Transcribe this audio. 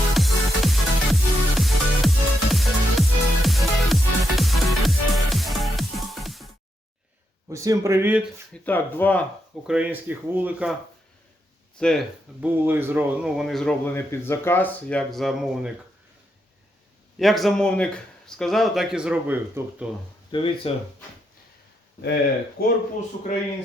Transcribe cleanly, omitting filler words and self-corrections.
Усім привіт! І так, два українських вулика. Це були ну, вони зроблені під заказ, як замовник. Як замовник сказав, так і зробив. Тобто, дивіться, корпус український.